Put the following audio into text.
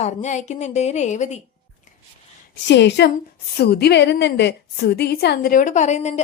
പറഞ്ഞയക്കുന്നുണ്ട് രേവതി. ശേഷം സുധി വരുന്നുണ്ട്. സുധി ചന്ദ്രയോട് പറയുന്നുണ്ട്,